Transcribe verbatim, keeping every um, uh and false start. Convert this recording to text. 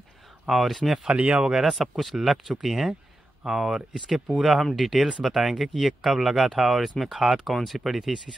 और इसमें फलियां वगैरह सब कुछ लग चुकी हैं। और इसके पूरा हम डिटेल्स बताएंगे कि ये कब लगा था और इसमें खाद कौन सी पड़ी थी, इसी।